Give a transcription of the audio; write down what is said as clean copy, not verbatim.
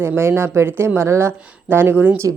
ఏమైనా పెడితే మరలా దాని గురించి.